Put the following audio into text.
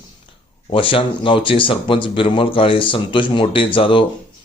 वशान गावचे सरपंच बिरमल काळे, संतोष मोठे जाधव.